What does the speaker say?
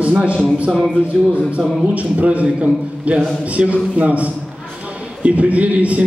Значимым, самым грандиозным, самым лучшим праздником для всех нас. И в преддверии